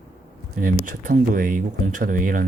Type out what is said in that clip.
왜냐면 차탕도 A고 공차도 A라는.